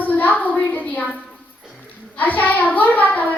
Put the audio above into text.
सुद्धा हो भेटतिया. अशा या गोड वातावरणात.